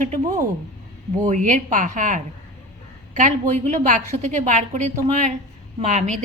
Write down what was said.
ছোট বউ, বইয়ের পাহাড়। কাল বইগুলো বাক্স থেকে বার করে তোমার মামি।